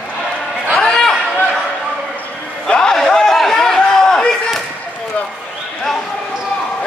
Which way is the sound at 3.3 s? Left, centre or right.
Centre.